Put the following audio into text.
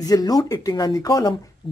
Load acting on the column.